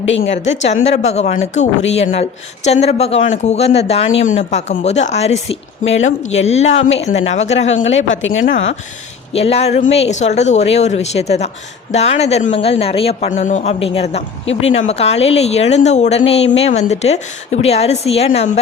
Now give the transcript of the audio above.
அப்படிங்கிறது சந்திர பகவானுக்கு உரிய நாள். சந்திர பகவானுக்கு உகந்த தானியம்னு பார்க்கும்போது அரிசி. மேலும் எல்லாமே அந்த நவகிரகங்களே பார்த்திங்கன்னா எல்லாருமே சொல்கிறது ஒரே ஒரு விஷயத்தை தான், தான தர்மங்கள் நிறைய பண்ணணும் அப்படிங்கிறது தான். இப்படி நம்ம காலையில் எழுந்த உடனேயுமே வந்துட்டு இப்படி அரிசியை நம்ம